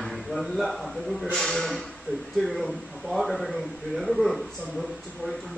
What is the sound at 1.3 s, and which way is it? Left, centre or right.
Speech, centre.